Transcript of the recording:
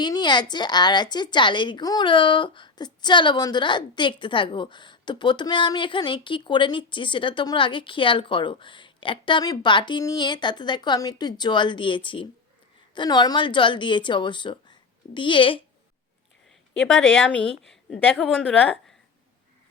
চিনি আছে আর আছে চালের গুঁড়ো। তো চলো বন্ধুরা, দেখতে থাকো। তো প্রথমে আমি এখানে কি করে নিচ্ছি সেটা তোমরা আগে খেয়াল করো। একটা আমি বাটি নিয়ে তাতে দেখো আমি একটু জল দিয়েছি, তো নর্মাল জল দিয়েছি অবশ্য। দিয়ে এবারে আমি দেখো বন্ধুরা।